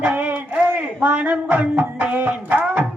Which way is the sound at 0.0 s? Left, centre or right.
Right.